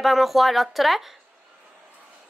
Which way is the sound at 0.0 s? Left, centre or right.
Centre.